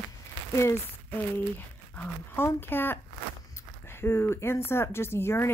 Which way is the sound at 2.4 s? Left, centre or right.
Left.